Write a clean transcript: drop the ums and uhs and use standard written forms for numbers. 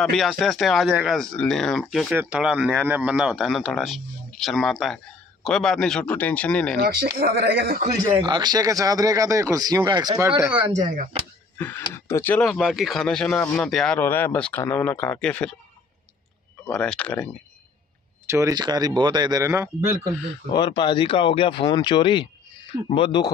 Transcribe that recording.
अभी आस्ते आस्ते आ जाएगा, क्योंकि थोड़ा नया नया बंदा होता है ना, थोड़ा शर्माता है। कोई बात नहीं छोटू, टेंशन नहीं लेनी। अक्षय के साथ रहेगा तो खुल जाएगा। अक्षय के साथ रहेगा तो ये कुर्सियों का एक्सपर्ट है, बन जाएगा। तो चलो बाकी खाना शाना अपना तैयार हो रहा है, बस खाना वाना खा के फिर रेस्ट करेंगे। चोरी चकारी बहुत है इधर, है ना? बिल्कुल बिल्कुल। और पाजी का हो गया फ़ोन चोरी, बहुत दुख।